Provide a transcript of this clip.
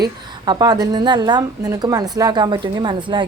അപ്പോൾ അതിൽ നിന്നെല്ലാം നിനക്ക് മനസ്സിലാക്കാൻ പറ്റുമെങ്കിൽ മനസ്സിലാക്കി.